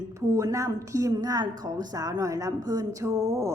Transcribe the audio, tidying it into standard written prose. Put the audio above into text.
ผู้นำทีมงานของสาวน้อยลำเพลินโชว์